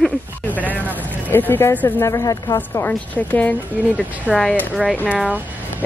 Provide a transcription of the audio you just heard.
But I don't know if it's going to be If you guys have never had Costco orange chicken, you need to try it right now.